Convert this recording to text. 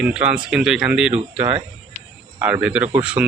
Entrance কিন্তু এখান দিয়ে ঢুকতে হয়, আর ভেতরে খুব সুন্দর।